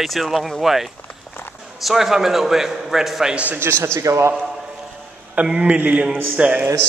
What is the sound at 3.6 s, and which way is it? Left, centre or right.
Speech, right.